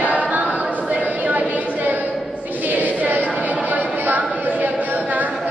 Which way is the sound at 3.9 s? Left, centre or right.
Right.